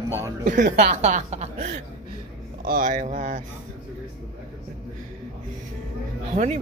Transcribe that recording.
Mondo. Oh, I laugh. Honey.